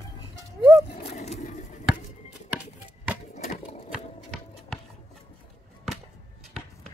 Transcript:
Whoop.